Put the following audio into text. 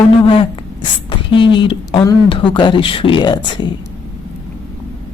কোনো এক স্থির অন্ধকারে শুয়ে আছে।